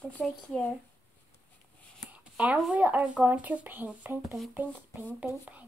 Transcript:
It's like here. And we are going to paint, paint, paint, paint, paint, paint, paint.